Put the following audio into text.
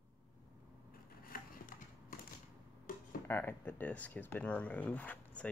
Alright, the disc has been removed, so